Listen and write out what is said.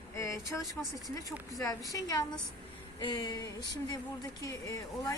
Çalışması için de çok güzel bir şey. Yalnız şimdi buradaki olay.